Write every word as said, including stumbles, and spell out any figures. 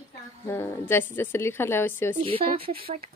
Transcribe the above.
हाँ, जैसे जैसे लिखल है वैसे वैसे लिखो।